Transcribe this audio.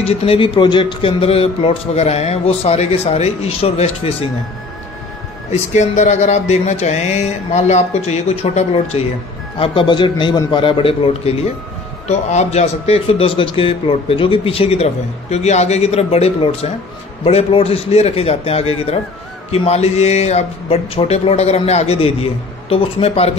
जितने भी प्रोजेक्ट के अंदर प्लॉट्स वगैरह हैं वो सारे के सारे ईस्ट और वेस्ट फेसिंग हैं। इसके अंदर अगर आप देखना चाहें, मान लो आपको चाहिए कोई छोटा प्लॉट चाहिए, आपका बजट नहीं बन पा रहा है बड़े प्लॉट के लिए, तो आप जा सकते हैं 110 गज के प्लॉट पे, जो कि पीछे की तरफ है, क्योंकि आगे की तरफ बड़े प्लॉट्स हैं। बड़े प्लॉट्स इसलिए रखे जाते हैं आगे की तरफ कि मान लीजिए अब छोटे प्लॉट अगर हमने आगे दे दिए तो उसमें पार्किंग।